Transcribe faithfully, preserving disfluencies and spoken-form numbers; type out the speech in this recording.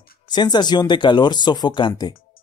Sensación de calor sofocante.